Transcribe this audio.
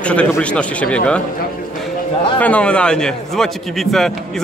Przy tej publiczności się biega? Fenomenalnie. Złoci kibice i